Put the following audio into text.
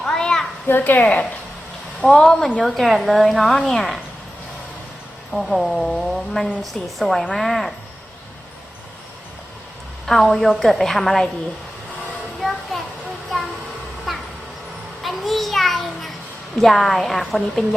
อะไรอ่ะ โยเกิร์ต โอ้เหมือนโยเกิร์ตเลยเนาะเนี่ย โอ้โห มันสีสวยมาก เอาโยเกิร์ตไปทำอะไรดี โยเกิร์ตไปจังตักอันนี้ยายนะ ยาย อ่ะ คนนี้เป็น